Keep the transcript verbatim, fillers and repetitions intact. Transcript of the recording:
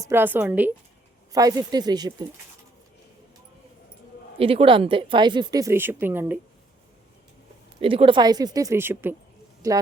Brasso అండి, five fifty free shipping. ఇది కూడా అంతే, five fifty free shipping అండి. ఇది కూడా five fifty free shipping.